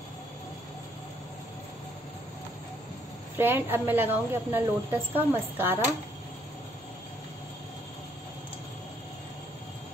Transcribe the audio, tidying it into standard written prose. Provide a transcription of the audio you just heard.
Friend अब मैं लगाऊंगी अपना लोटस का मस्कारा।